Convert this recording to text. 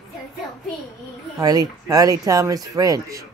Harley Thomas French.